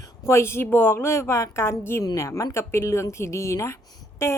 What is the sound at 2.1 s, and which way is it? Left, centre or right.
A woman's voice, left.